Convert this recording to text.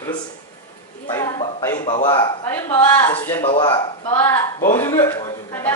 Terus? Iya. Payung bawa. Payung bawa. Jas hujan bawa. Bawa. Bawa juga. Bawa juga. Kadang.